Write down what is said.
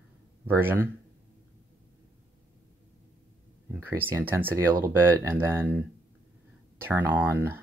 version. Increase the intensity a little bit and then turn on